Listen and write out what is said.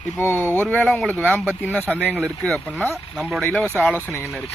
இப்போது ஒருவேளை உங்களுக்கு வேம் பற்றி இன்னும் சந்தேகங்கள் இருக்குது அப்படின்னா நம்மளோட இலவச ஆலோசனை என்ன இருக்குது.